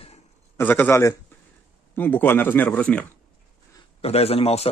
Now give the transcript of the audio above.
Заказали, ну, буквально размер в размер. Когда я занимался